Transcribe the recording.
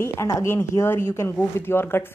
And again here you can go with your gut.